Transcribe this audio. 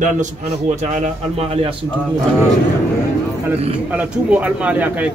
Danna subhanahu wa ta'ala, Alamaa Ala ye a suntuŋ ala tuuboo, Alamaa Ala ye a ke a ye.